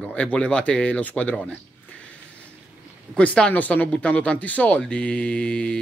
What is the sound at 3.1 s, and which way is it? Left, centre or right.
Speech, centre.